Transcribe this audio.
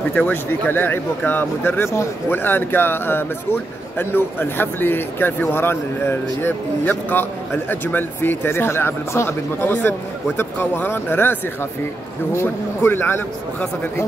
بتواجدي كلاعب وكمدرب والآن كمسؤول، أنه الحفل كان في وهران يبقى الأجمل في تاريخ العاب البحر الأبيض المتوسط، وتبقى وهران راسخة في ذهون كل العالم وخاصة.